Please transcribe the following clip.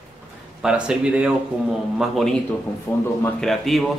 Para hacer videos como más bonitos, con fondos más creativos.